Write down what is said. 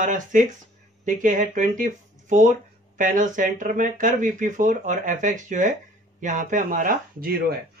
हमारा 6, डीके है 24, panel centre में, कर्व EP4 और FX जो है यहाँ पे हमारा 0 है।